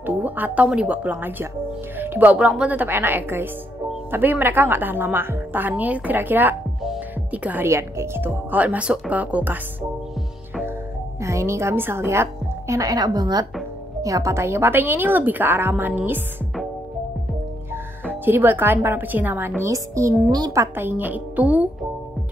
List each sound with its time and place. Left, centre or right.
0.0 s a woman's voice: centre
11.1 s a woman's voice: centre
18.0 s a woman's voice: centre